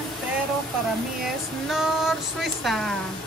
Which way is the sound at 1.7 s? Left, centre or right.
Centre.